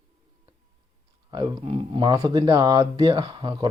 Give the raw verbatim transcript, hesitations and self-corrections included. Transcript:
മാസത്തിന്റെ ആദ്യ.